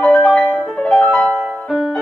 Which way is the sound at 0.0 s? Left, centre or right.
Centre.